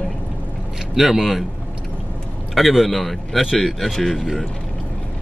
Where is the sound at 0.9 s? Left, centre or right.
Centre.